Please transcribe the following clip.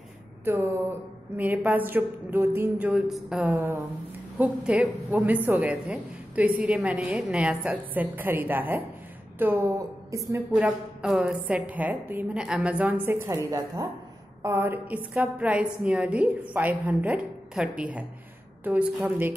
तो मेरे पास जो दो तीन जो हुक थे वो मिस हो गए थे, तो इसीलिए मैंने ये नया सा सेट ख़रीदा है। तो इसमें पूरा सेट है। तो ये मैंने अमेज़ोन से ख़रीदा था और इसका प्राइस नियरली 530 है। तो इसको हम देखें।